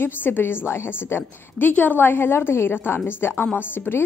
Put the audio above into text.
Sibiriz layihəsidir. Digər layihələr də heyrətamizdir, amma Sibriz.